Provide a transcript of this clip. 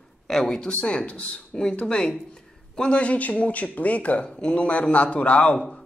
É 800. Muito bem. Quando a gente multiplica um número natural